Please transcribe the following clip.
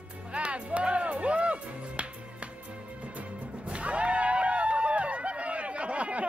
Bravo!